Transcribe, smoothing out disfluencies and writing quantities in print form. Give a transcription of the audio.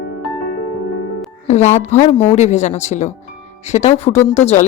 রাতভর মৌরি ভেজানো ছিল, সেটাও ফুটন্ত জলে।